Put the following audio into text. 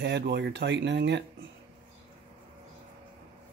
Head while you're tightening it.